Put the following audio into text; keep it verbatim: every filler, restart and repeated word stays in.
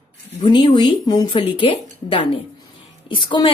भुनी हुई मूंगफली के दाने। इसको मैं